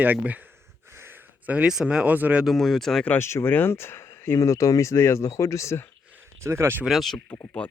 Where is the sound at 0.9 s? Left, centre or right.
Right.